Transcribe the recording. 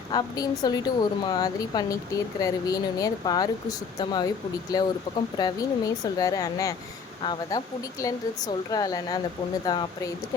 அப்படின்னு சொல்லிட்டு ஒரு மாதிரி பண்ணிக்கிட்டே இருக்கிறாரு வேணும்னே. அது பாருக்கு சுத்தமாகவே பிடிக்கல. ஒரு பக்கம் பிரவீனுமே சொல்கிறாரு, அண்ணன் அவள் தான் பிடிக்கலன்றது சொல்கிறாளண்ணா அந்த பொண்ணு தான், அப்புறம் எதுக்கு?